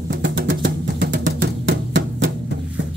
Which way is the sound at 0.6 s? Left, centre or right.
Right.